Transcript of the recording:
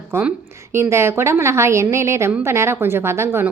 இருக்கும். இந்த குடமிளகாய் எண்ணெயிலே ரொம்ப நேரம் கொஞ்சம் வதங்கணும்.